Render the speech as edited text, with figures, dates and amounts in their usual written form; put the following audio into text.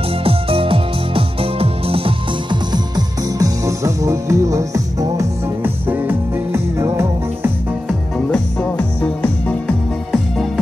Заблудилась осень средь берез да сосен.